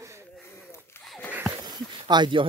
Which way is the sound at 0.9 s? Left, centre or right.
Left.